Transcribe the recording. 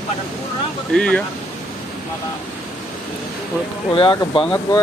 Iya. Kuliah akeh banget kowe.